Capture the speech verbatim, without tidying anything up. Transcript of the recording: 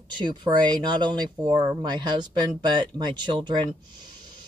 to pray not only for my husband, but my children.